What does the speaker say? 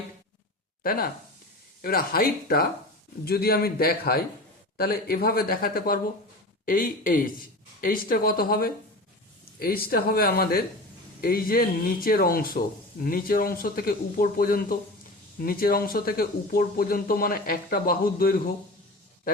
তাই না? এবারে হাইটটা যদি আমি দেখাই, তাহলে এভাবে দেখাতে পারবো। এই এইচটা কত হবে? এইচটা হবে আমাদের এই যে নিচের অংশ, নিচের অংশ থেকে উপর পর্যন্ত, নিচের অংশ থেকে উপর পর্যন্ত মানে একটা বাহুর দৈর্ঘ্য। তাই।